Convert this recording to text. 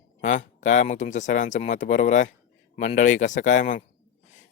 हां, काय मग तुमचं सगळ्यांचं मत बरोबर आहे मंडळी? कसं काय मग?